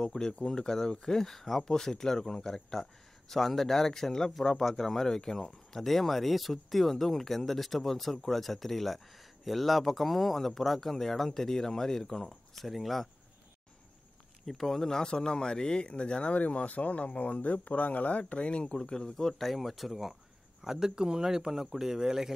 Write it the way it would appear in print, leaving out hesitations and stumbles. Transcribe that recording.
போகக்கூடிய கூண்டு கதவுக்கு ஆப்போசிட்டில் இருக்கணும் கரெக்டாக. ஸோ அந்த டைரெக்ஷனில் புறா பார்க்குற மாதிரி வைக்கணும். அதே மாதிரி சுற்றி வந்து உங்களுக்கு எந்த டிஸ்டர்பன்ஸும் இருக்கக்கூடாது. சத்திரியில் எல்லா பக்கமும் அந்த புறாக்கு அந்த இடம் தெரிகிற மாதிரி இருக்கணும். சரிங்களா? இப்போ வந்து நான் சொன்ன மாதிரி இந்த ஜனவரி மாதம் நம்ம வந்து புறாங்களை ட்ரைனிங் கொடுக்கறதுக்கு ஒரு டைம் வச்சுருக்கோம். அதுக்கு முன்னாடி பண்ணக்கூடிய வேலைகள்.